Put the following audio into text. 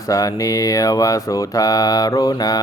Sāsanīva sudāruṇantaṃ,